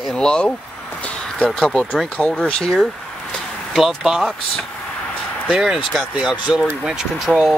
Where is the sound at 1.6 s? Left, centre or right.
Centre.